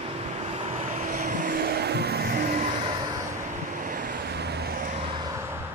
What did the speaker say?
(no speech)